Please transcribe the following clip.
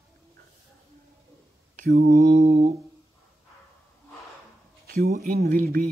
Q in will be